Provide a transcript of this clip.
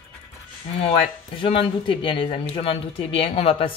Ouais, je m'en doutais bien les amis, je m'en doutais bien. On va passer.